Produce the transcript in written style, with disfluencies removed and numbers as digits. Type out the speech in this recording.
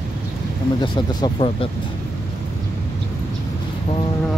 Let me just set this up for a bit. For